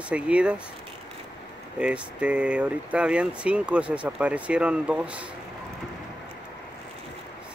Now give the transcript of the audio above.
Seguidas. Ahorita habían 5, se desaparecieron 2.